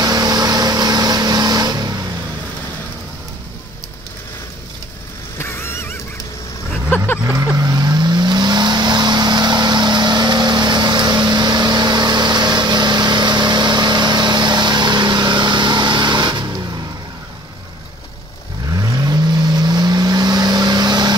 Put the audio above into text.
(no speech)